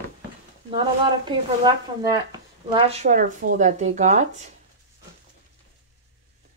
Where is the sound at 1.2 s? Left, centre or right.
Centre.